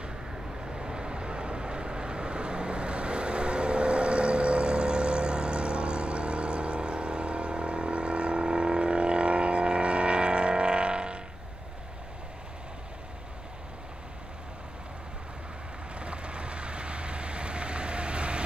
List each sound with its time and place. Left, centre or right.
0.7 s vehicle: right
16.0 s vehicle: right